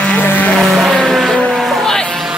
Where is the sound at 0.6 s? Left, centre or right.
Centre.